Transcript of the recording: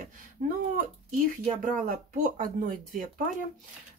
Но их я брала по одной-две паре.